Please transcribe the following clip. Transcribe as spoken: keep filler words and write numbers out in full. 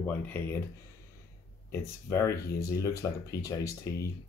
White head. It's very hazy, looks like a peach iced tea.